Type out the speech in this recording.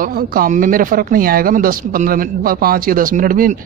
काम में मेरा फ़र्क नहीं आएगा, मैं 10-15 मिनट, 5 या 10 मिनट भी।